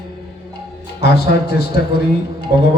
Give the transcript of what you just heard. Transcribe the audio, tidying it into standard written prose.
আসার চেষ্টা করি। ভগবান।